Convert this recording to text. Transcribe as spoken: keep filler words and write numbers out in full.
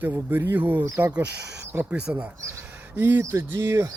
В оберігу також прописана. І тоді.